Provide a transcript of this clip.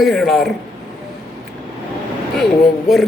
येणार. वर.